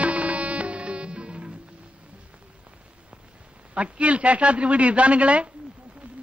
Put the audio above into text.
வக்கீல் சேஷாத்ரி வீடு இதுதானுங்களே?